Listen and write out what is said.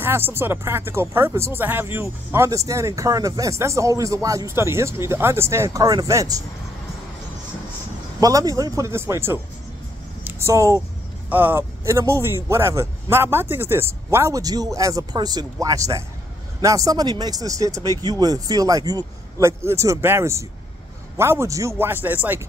Have some sort of practical purpose. It's supposed to have you understanding current events. That's the whole reason why you study history, to understand current events. But let me put it this way too. So, in the movie, whatever. My thing is this: why would you as a person watch that? Now, if somebody makes this shit to make you feel like you, like to embarrass you, why would you watch that? It's like